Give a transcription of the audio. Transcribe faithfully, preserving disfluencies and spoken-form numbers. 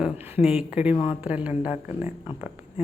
നെയ്ക്കടി മാത്രമല്ല ഉണ്ടാക്കുന്നത്. അപ്പം പിന്നെ.